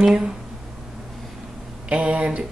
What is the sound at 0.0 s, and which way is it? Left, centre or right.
Speech, centre.